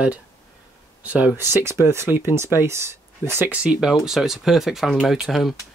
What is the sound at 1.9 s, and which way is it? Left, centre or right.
Speech, right.